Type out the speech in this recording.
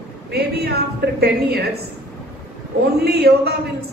Maybe after 10 years only yoga will.